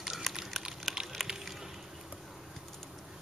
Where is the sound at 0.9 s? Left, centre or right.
Centre.